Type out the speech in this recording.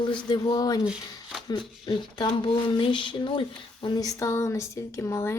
Були здивовані. Там було нижче нуль. Вони стали настільки маленькими.